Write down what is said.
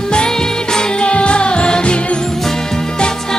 Made me love you. That's how.